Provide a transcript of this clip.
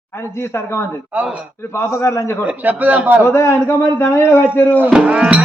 ఆయన జీవి సర్గమంది. ఇది పాపగారు లంజ కొడుకు. చెప్పుదాం పారా. పోతే వెనక మరి ధనయ్య వచ్చారు.